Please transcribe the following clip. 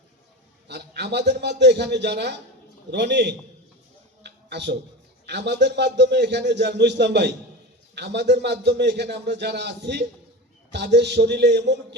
আর আমাদের মধ্যে এখানে যারা, রনি আসো, আমাদের মাধ্যমে এখানে যারা, নুর ইসলাম ভাই, আমাদের মাধ্যমে এখানে আমরা যারা আছি তাদের শরীরে এমন।